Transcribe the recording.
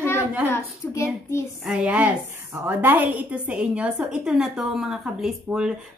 Helped us to get this. Ah, yes. Oo, dahil ito sa inyo. So, ito na to, mga ka-blissful.